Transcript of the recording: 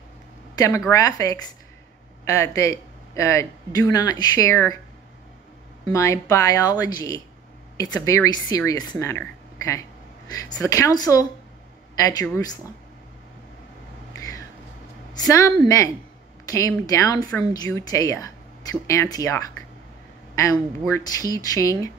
demographics that do not share my biology, it's a very serious matter, okay? So the council at Jerusalem. Some men came down from Judea to Antioch and were teaching.